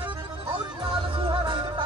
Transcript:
او لال سوہا رنگ۔